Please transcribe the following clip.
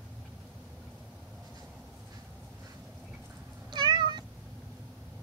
(no speech)